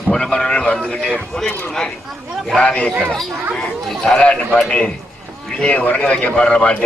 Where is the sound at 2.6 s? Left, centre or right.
Left.